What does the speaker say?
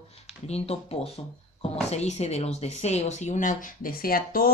lindo pozo, como se dice, de los deseos, y una desea todo.